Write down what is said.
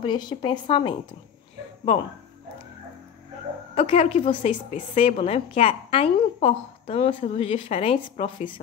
Este pensamento. Bom, eu quero que vocês percebam, né, que a importância dos diferentes profissionais.